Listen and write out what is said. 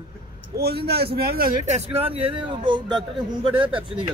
उस दिन सुफियान दा टेस्ट करान गे ते ओह् डाक्टर ने खून कड्ढेआ, पेप्सी निकल।